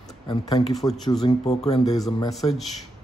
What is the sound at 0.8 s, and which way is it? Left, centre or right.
Speech, centre.